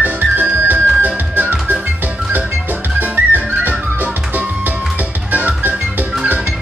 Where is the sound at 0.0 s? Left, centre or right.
Right.